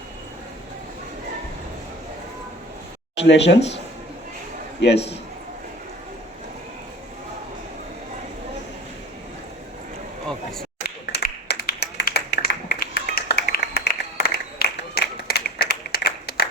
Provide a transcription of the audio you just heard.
Congratulations. Yes. Okay.